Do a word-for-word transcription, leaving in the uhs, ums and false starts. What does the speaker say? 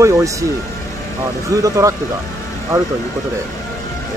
ごい美味しいあのフードトラックがあるということで、